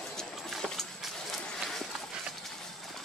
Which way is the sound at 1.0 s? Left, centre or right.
Centre.